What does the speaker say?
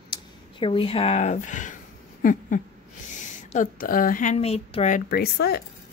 Here we have a handmade thread bracelet.